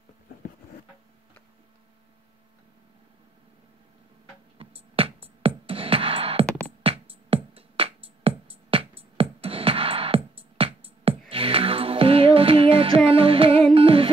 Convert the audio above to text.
Feel the adrenaline moving.